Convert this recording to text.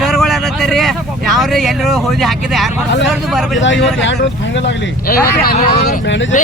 ಸರ್ಗಳು ಅನ್ನತ್ತಾರ್ರಿ, ಯಾವ್ರಿ ಎಲ್ಲರೂ ಹೋಗಿ ಹಾಕಿದ್ರೆ ಯಾರು ಸರ್ದು ಬರ್ಬೇಕು. ಇವತ್ತು 2 ರೋಜ್ ಫೈನಲ್ ಆಗಲಿ. ಮ್ಯಾನೇಜರ್.